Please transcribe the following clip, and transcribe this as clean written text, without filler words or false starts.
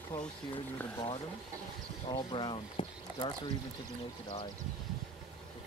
Close here near the bottom, all brown, darker even to the naked eye.